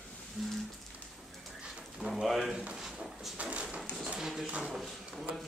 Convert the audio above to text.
Немає. Систематично. Давайте.